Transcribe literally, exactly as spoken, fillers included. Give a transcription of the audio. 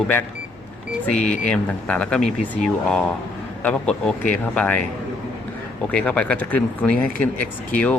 Back C M ต่างๆ แล้วก็มี P C U all แล้วพอกดโอเคเข้าไป โอเคเข้าไปก็จะขึ้นตรงนี้ให้ขึ้น execute.